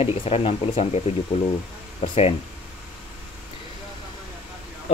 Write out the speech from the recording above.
Di kisaran 60 sampai 70%.